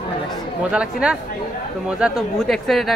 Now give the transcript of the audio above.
মজা লাগছে না? তো মজা তো বহুত এক্সাইটেড।